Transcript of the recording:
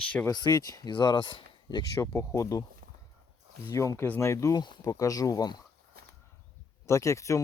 Ще висить, і зараз, якщо по ходу зйомки знайду, покажу вам. Так як в цьому